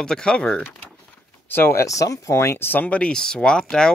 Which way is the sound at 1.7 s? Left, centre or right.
Left.